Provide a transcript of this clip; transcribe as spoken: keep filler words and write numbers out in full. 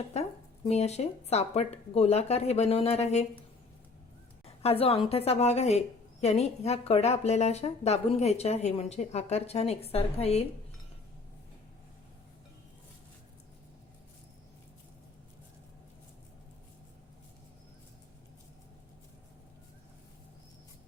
शकता मी असे चापट गोलाकार हे बनवणार आहे. हा जो अंगठ्याचा भाग आहे यांनी ह्या कडा आपल्याला अशा दाबून घ्यायच्या आहे, म्हणजे आकार छान एकसारखा येईल.